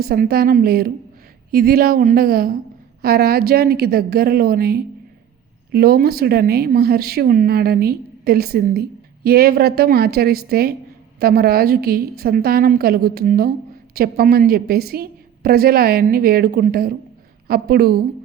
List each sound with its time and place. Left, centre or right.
0.0 s a woman's voice: right